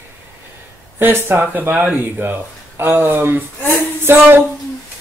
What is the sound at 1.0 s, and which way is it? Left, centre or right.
Speech, right.